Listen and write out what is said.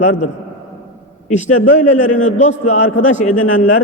İşte böylelerini dost ve arkadaş edinenler.